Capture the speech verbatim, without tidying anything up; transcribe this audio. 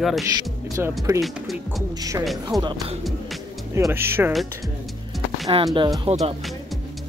Got a sh- it's a pretty, pretty cool shirt. Hold up. I got a shirt, and uh, hold up.